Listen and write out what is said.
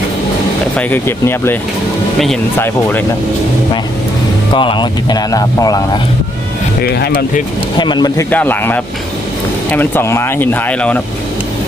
สายไฟคือเก็บเนียบเลย ไม่เห็นสายโผล่เลยนะเห็นไหม กล้องหลังเราติดในนั้นนะครับกล้องหลังนะ คือให้มันบันทึกด้านหลังนะครับ ให้มันส่องมาเห็นท้ายเรานะครับ